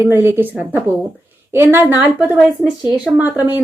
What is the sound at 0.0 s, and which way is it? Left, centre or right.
A woman's voice, right.